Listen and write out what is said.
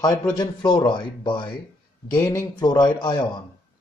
Hydrogen fluoride by gaining fluoride ion.